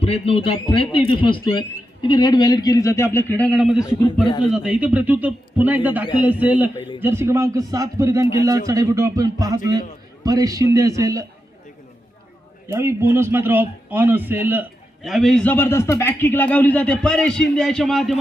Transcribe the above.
प्रयत्न होता, प्रयत्न इथे फसतोय. इथे रेड व्हॅलिड केली जाते. आपल्या क्रीडांगणामध्ये सुखरूप परतलं जाते. इथे प्रत्युत्तर पुन्हा एकदा दाखल असेल. जर्सी क्रमांक 7 परिधान केलेला चढाईपटू आपण पाहतोय, परेश शिंदे असेल. यावेळी बोनस मात्र ऑन असेल. यावेळी जबरदस्त बॅक किक लगावली जाते परेश शिंदे याच्या माध्यमातून.